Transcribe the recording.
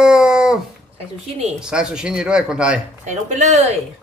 ใส่ซูชินี่ ใส่ซูชินี่ด้วยคนไทย ใส่ลงไปเลย